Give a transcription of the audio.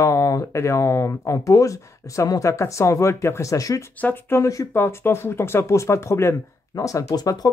Elle est en pause, ça monte à 400 volts, puis après ça chute. Ça, tu t'en occupes pas, tu t'en fous tant que ça ne pose pas de problème. Non, ça ne pose pas de problème.